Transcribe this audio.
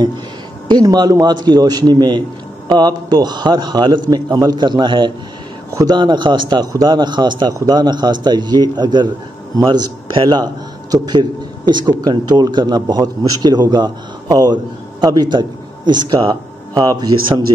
इन मालूमात की रोशनी में आपको हर हालत में अमल करना है। खुदा न खास्ता, खुदा न खास्ता, खुदा न खास्ता ये अगर मर्ज़ फैला तो फिर इसको कंट्रोल करना बहुत मुश्किल होगा। और अभी तक इसका आप ये समझें।